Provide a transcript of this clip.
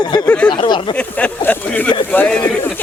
Sir പറഞ്ഞു.